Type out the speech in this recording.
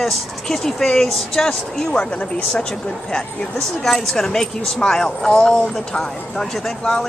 Kissy face, just, you are going to be such a good pet. This is a guy that's going to make you smile all the time. Don't you think, Lolly?